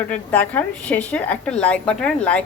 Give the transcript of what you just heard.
দেখার শেষে একটা লাইক বাটনে লাইক।